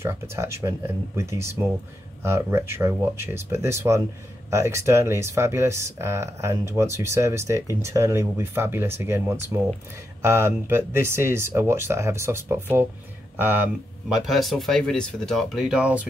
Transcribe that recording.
Strap attachment and with these small retro watches. But this one externally is fabulous, and once we've serviced it, internally will be fabulous again once more. But this is a watch that I have a soft spot for. My personal favourite is for the dark blue dials.